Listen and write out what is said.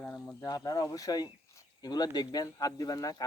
বাগানের মধ্যে আপনারা অবশ্যই এগুলো দেখবেন, হাত দিবেন না।